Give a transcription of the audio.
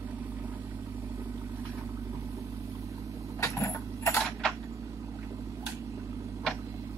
(no speech)